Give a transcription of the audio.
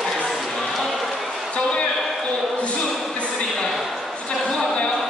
하겠습니다. 자, 오늘 또 우승했으니까 숫자 9 할까요?